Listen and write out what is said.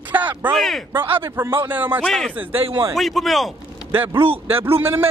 Cap, bro. When? Bro, I've been promoting that on my channel since day one. When you put me on? That blue Minute Maid.